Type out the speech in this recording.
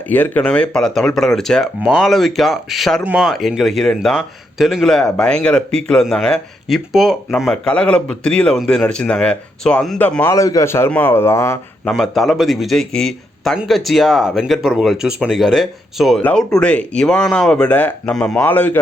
ஏற்கனவே பல தமிழ் படம் நடித்த மாளவிகா சர்மா என்கிற ஹீரோயின் தான் தெலுங்கில் பயங்கர பீக்கில் இருந்தாங்க. இப்போது நம்ம கலகலப்பு 3யில் வந்து நடிச்சிருந்தாங்க. ஸோ அந்த மாளவிகா சர்மாவை தான் நம்ம தளபதி விஜய்க்கு தங்கச்சியாக வெங்கட் பிரபுகள் சூஸ் பண்ணியிருக்காரு. So love today இவானாவை விட நம்ம மாளவிகா